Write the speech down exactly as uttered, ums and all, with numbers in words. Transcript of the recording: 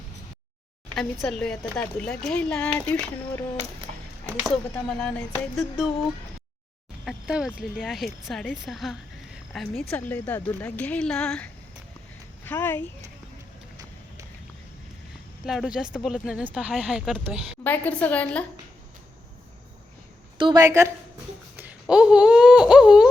आम्ही चाललोय आता दादूला घ्यायला ट्युशनवरून आणि सोबत आम्हाला आणायचं आहे दुद्दू. आत्ता वाजलेले आहेत साडेसहा. आम्ही चाललोय दादूला घ्यायला. हाय लाडू जास्त बोलत नाही, नुसता हाय हाय करतोय. बाय कर सगळ्यांना. तू बाय कर. ओहो ओहो.